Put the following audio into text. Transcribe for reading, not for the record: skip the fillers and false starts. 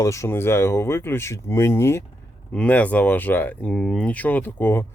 Що не можна його виключити, мені не заважає. Нічого такого.